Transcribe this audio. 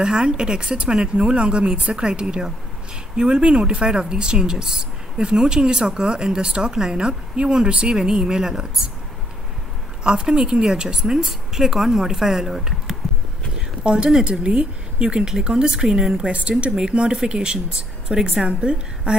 Hand, it exits when it no longer meets the criteria. You will be notified of these changes. If no changes occur in the stock lineup, you won't receive any email alerts. After making the adjustments, click on Modify Alert. Alternatively, you can click on the screener in question to make modifications. For example, I